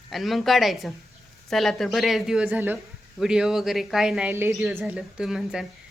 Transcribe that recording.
आणि मग काढायचं. चला तर, बऱ्याच दिवस झालं व्हिडिओ वगैरे काय नाही, लय दिवस झालं. तुम्ही म्हणताल.